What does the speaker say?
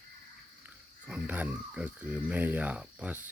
ของท่านก็คือแม่ย่าพระ